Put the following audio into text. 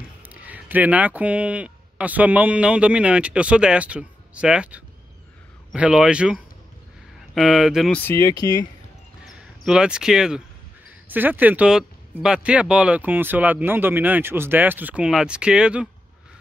Treinar com a sua mão não dominante. Eu sou destro, certo? O relógio denuncia que do lado esquerdo. Você já tentou bater a bola com o seu lado não dominante? Os destros com o lado esquerdo,